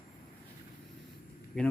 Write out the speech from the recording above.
Yan.